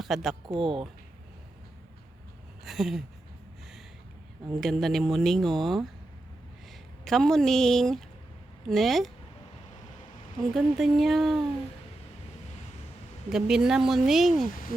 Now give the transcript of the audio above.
Kadako. Ang ganda ni Muning, oh. Kamuning. Ne? Ang ganda niya. Gabi na, Muning.